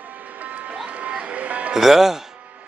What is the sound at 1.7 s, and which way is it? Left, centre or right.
Speech, centre.